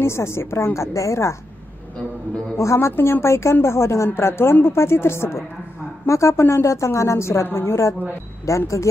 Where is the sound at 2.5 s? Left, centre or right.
Left.